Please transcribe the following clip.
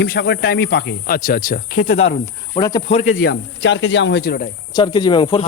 হিমসাগরের টাইমই পাকে। আচ্ছা আচ্ছা। খেতে দারুণ। ওটা হচ্ছে 4 কেজি আম, 4 কেজি আম হয়েছিল ওটাই। 4 KG mango, 4।